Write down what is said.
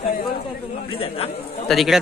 तर इकडे.